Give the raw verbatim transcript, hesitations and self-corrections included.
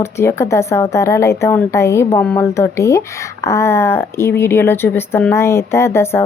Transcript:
యొక్క దశావతారాలు అయితే ఉంటాయి బొమ్మలతోటి. ఆ ఈ వీడియోలో చూపిస్తున్న అయితే దశ.